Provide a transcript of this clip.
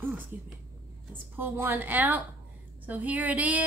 Ooh, excuse me. Let's pull one out. So here it